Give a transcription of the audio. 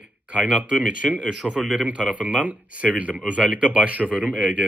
Kaynattığım için şoförlerim tarafından sevildim. Özellikle baş şoförüm EG.